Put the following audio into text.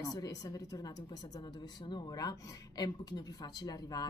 Adesso, essendo ritornato in questa zona dove sono ora, è un pochino più facile arrivare.